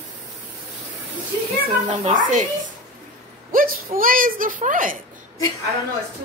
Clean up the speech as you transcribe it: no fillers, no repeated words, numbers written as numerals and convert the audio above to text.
This is number 6. Which way is the front? I don't know. It's too.